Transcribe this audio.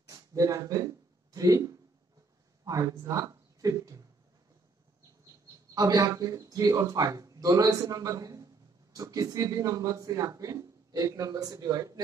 Then यहाँ पे 3 5 15। अब यहाँ पे 3 और 5 दोनों ऐसे नंबर हैं जो किसी भी नंबर से यहाँ पे एक नंबर से डिवाइड।